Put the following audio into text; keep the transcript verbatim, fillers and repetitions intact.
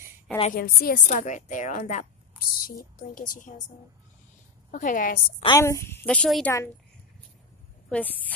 And I can see a slug right there on that sheet blanket she has on. Okay, guys, I'm literally done with.